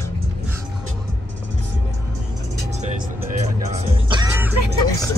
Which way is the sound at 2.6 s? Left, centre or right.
Centre.